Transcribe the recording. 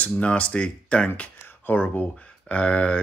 Some nasty, dank, horrible